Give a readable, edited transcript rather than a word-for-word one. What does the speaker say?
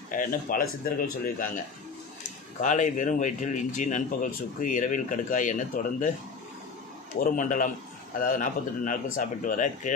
பல சித்தர்கள் சொல்லியிருக்காங்க. காலை வெறும் வயிற்றில் இஞ்சி, நண்பகல் சுக்கு, இரவில் கடுக்காய் என தொடர்ந்து ஒரு மண்டலம், அதாவது 48 நாட்கள் சாப்பிட்டு வர.